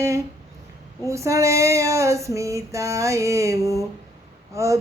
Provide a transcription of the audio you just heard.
ઉસળે અસ્મિતા એવું.